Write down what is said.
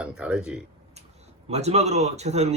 다르지. 마지막으로 최 사장님.